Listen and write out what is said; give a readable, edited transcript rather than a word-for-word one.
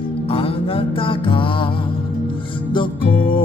あなたがどこ。